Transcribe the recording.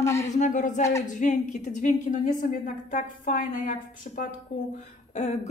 Nam różnego rodzaju dźwięki. Te dźwięki no nie są jednak tak fajne jak w przypadku.